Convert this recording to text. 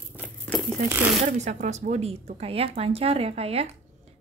Bisa shoulder, bisa crossbody itu Kak ya. Lancar ya Kak ya.